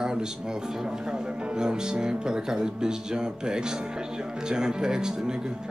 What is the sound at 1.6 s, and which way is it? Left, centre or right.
Music, right.